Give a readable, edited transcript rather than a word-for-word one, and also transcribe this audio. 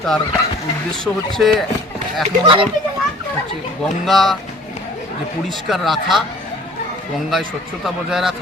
তার উদ্দেশ্য হচ্ছে, এক নম্বর হচ্ছে গঙ্গা যে পরিষ্কার রাখা, গঙ্গায় স্বচ্ছতা বজায় রাখা।